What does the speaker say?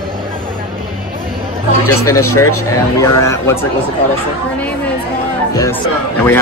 We just finished church and we are at, what's it called, Esther? Her name is Yes. And we